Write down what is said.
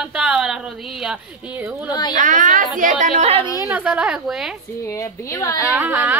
Aguantaba la rodilla y unos días. Ah, sí, esta no se vino, solo se fue. Sí, es viva. Ajá.